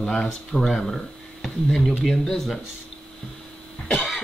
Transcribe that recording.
Last parameter, and then you'll be in business.